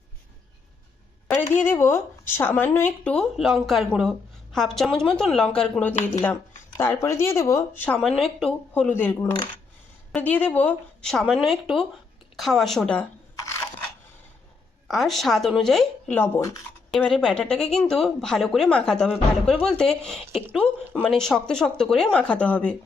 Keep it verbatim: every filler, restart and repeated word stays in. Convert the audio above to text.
এবারে দিয়ে দেব সামান্য একটু লঙ্কার গুঁড়ো, হাফ চামচ মতন লঙ্কার গুঁড়ো দিয়ে দিলাম। তারপরে দিয়ে দেব সামান্য একটু হলুদের গুঁড়ো, দিয়ে দেব সামান্য একটু খাওয়া সোডা আর স্বাদ অনুযায়ী লবণ। এবারে ব্যাটারটাকে কিন্তু ভালো করে মাখাতে হবে। ভালো করে বলতে একটু মানে শক্ত শক্ত করে মাখাতে হবে।